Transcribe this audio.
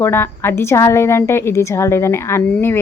కూడా అది చాలేదంటే ఇది చాలేదని అన్నీ.